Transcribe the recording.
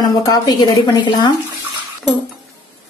நம்ம காஃபிக்கு ரெடி பண்ணிக்கலாம்.